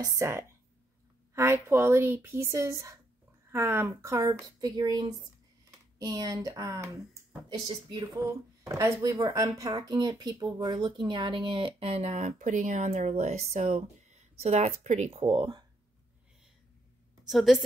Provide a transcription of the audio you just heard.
Set. High quality pieces, carved figurines, and it's just beautiful. As we were unpacking it, people were looking at it and putting it on their list. So that's pretty cool. So this